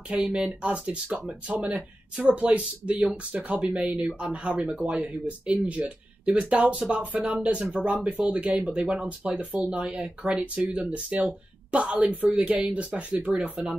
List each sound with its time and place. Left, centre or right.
0.3 s speech: centre
13.2 s speech: centre